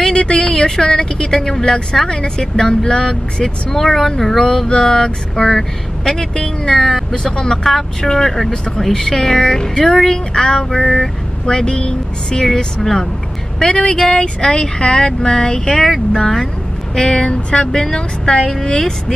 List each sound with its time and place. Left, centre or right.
0.1 s speech: left
6.7 s speech: centre
13.6 s speech: left
16.9 s speech: left